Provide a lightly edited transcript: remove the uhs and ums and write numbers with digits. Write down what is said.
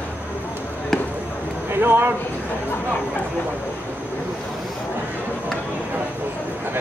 Hey, no arm.